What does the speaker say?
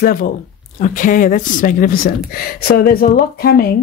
Level. Okay, that's magnificent. So there's a lot coming.